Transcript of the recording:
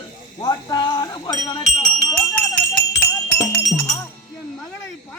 கோட்டான கோடி வணக்கம். என் மகளை.